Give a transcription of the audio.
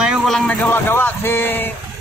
Ngayon ko lang nagawa-gawa kasi.